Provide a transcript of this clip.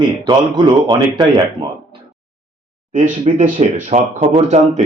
নিয়ে দলগুলো অনেকটাই একমত। দেশ বিদেশের সব খবর জানতে।